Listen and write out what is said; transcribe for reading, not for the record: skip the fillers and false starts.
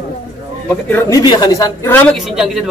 Ni beekan isaan irraa maqisiin jaan.